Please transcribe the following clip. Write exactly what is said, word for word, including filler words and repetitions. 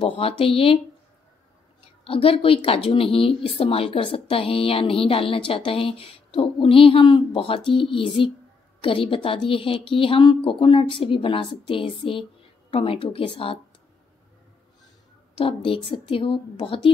बहुत है ये। अगर कोई काजू नहीं इस्तेमाल कर सकता है या नहीं डालना चाहता है तो उन्हें हम बहुत ही इजी करी बता दिए है कि हम कोकोनट से भी बना सकते हैं इसे टोमेटो के साथ। तो आप देख सकते हो बहुत ही।